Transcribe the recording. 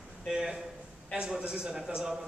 Ez volt az üzenet az.